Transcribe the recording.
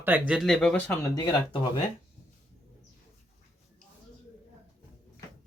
Exactly এভাবে সামনের দিকে রাখতে হবে।